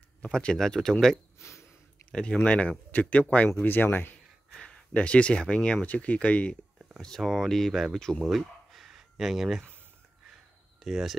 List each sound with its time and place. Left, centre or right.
0.2 s speech: centre
1.4 s a sound: left
2.0 s speech: centre
3.6 s speech: left
4.9 s speech: centre
7.0 s speech: centre
8.2 s a sound: centre
10.8 s speech: centre